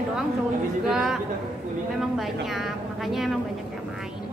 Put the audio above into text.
Doang, cowok juga memang banyak, makanya emang banyak yang main.